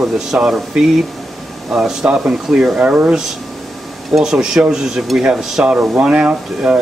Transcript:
For the solder feed, stop and clear errors. Also shows us if we have a solder runout.